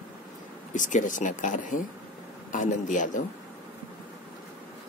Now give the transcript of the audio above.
इसके रचनाकार हैं आनंद यादव।